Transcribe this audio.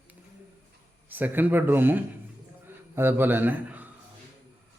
Second ബെഡ്റൂമും അതേപോലെ തന്നെ.